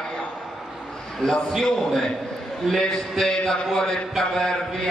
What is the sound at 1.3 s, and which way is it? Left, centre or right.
A man's voice, centre.